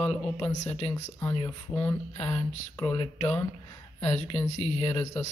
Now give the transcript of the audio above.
Open settings on your phone and scroll it down. As you can see, here is the